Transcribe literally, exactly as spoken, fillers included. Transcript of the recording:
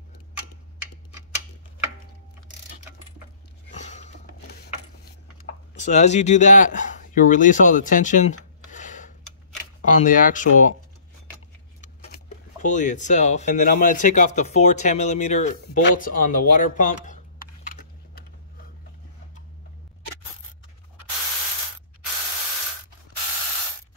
So as you do that, you'll release all the tension on the actual pulley itself. And then I'm gonna take off the four ten millimeter bolts on the water pump.